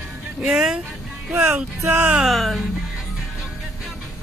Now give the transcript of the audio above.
Yeah? Well done.